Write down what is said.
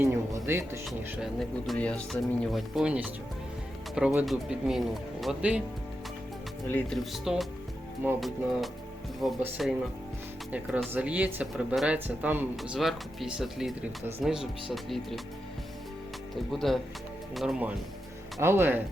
Води, точніше, не буду я ж замінювати повністю. Проведу підміну води літрів 100, мабуть, на два басейна. Якраз зальється, прибереться, там зверху 50 літрів та знизу 50 літрів. То й буде нормально. Але